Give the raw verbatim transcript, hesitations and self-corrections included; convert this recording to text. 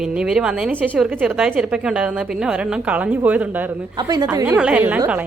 പിന്നെ ഇവർ വന്നതിന് ശേഷം ഇവർക്ക് ചെറുതായ ചെരുപ്പൊക്കെ ഉണ്ടായിരുന്നു. പിന്നെ ഒരെണ്ണം കളഞ്ഞു പോയതുണ്ടായിരുന്നു. അപ്പോൾ ഇന്നത്തെ വീഡിയോ അങ്ങനെയുള്ള എല്ലാം കളഞ്ഞു.